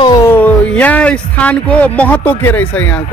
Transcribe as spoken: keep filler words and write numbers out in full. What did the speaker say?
यहाँ स्थानको महत्त्व के रहेछ यहाँको?